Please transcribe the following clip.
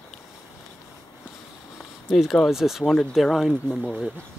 These guys just wanted their own memorial.